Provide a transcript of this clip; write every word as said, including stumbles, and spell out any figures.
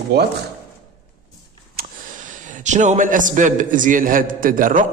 Goitre. شنو هما الأسباب ديال هذا التدرق؟